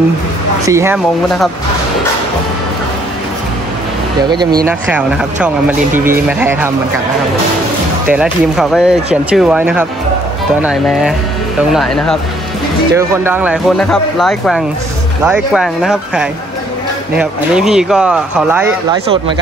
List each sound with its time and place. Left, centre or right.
0.7 s speech: centre
4.3 s speech: centre
4.6 s speech: centre
8.1 s speech: centre